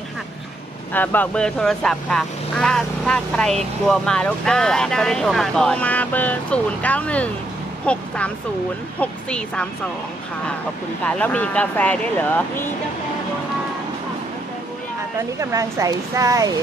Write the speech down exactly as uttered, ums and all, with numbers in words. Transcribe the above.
หัดค่ะ เอ่อบอกเบอร์โทรศัพท์ค่ะ ถ้าถ้าใครกลัวมาแล้วเกอร์อะก็ได้โทรมาก่อน โทรมาเบอร์ศูนย์เก้าหนึ่งหกสามศูนย์หกสี่สามสองค่ะ ค่ะขอบคุณค่ะ แล้วมีกาแฟด้วยเหรอ มีกาแฟโบราณค่ะกาแฟโบราณ อ่ะตอนนี้กำลังใส่ไส้